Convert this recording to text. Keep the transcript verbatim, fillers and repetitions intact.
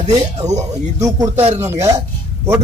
ಅದೇ ಅವು- ಇದು ಕೊಡ್ತಾರೆ ನನ್ಗೆ. ಒಟ್ಟು.